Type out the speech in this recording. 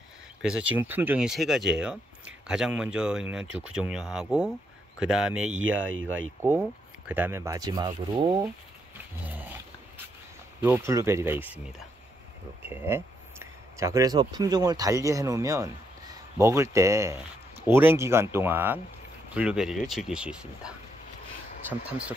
그래서 지금 품종이 세 가지예요. 가장 먼저 있는 듀크 종류하고, 그 다음에 이 아이가 있고, 그 다음에 마지막으로 요 블루베리가 있습니다. 이렇게. 자, 그래서 품종을 달리 해놓으면 먹을 때 오랜 기간 동안 블루베리를 즐길 수 있습니다. 참 탐스럽.